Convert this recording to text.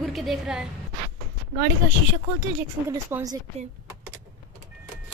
घूर के देख रहा है। गाड़ी का शीशा खोलते हैं, जैक्सन का रिस्पॉन्स देखते हैं।